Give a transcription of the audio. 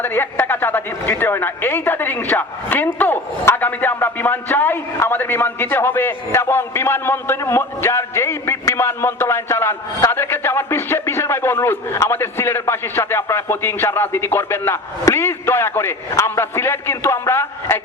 এক টাকা চাঁদা দিতে হয় না, এই তাদের হিংসা। কিন্তু আগামীতে আমরা বিমান চাই, আমাদের বিমান দিতে হবে। এবং বিমান মন্ত্রী যার যেই বিমান মন্ত্রণালয় চালান তাদের কাছে আমার বিশেষভাবে অনুরোধ, আমাদের সিলেটের বাসীর সাথে আপনারা প্রতিহিংসার রাজনীতি করবেন না, প্লিজ দয়া করে। আমরা সিলেট কিন্তু আমরা।